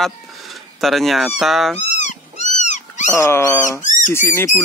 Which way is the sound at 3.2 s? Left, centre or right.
Left.